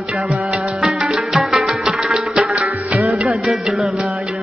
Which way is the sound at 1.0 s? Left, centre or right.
Centre.